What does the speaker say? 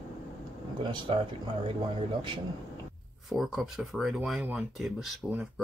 I'm gonna start with my red wine reduction. 4 cups of red wine, 1 tablespoon of